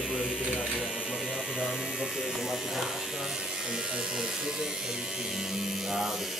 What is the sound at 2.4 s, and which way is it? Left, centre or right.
Speech, centre.